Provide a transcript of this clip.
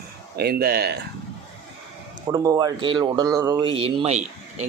இந்த குடும்ப வாழ்க்கையில் உடலுறவு இன்மை.